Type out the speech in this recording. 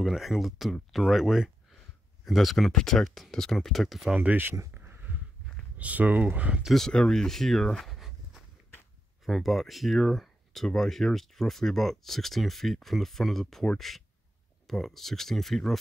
We're going to angle it the right way, and that's going to protect the foundation. So this area here, from about here to about here, is roughly about 16 feet from the front of the porch, about 16 feet roughly.